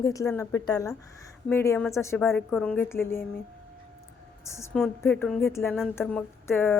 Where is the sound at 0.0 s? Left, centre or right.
Centre.